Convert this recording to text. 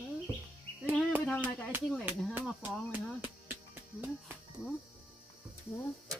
นี่ให้ไปทำอะไรกับไอ้จิ้งเหลนฮะมาฟ้องเลยฮะ